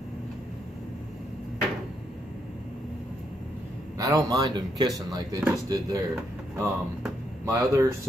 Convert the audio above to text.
I don't mind them kissing like they just did there. My other